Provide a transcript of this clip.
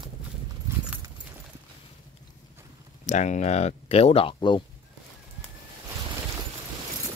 Đang kéo đọt luôn.